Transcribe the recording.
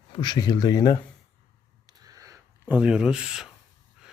Bu şekilde yine alıyoruz.